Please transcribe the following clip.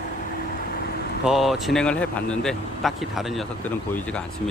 더 진행을 해 봤는데 딱히 다른 녀석들은 보이지가 않습니다.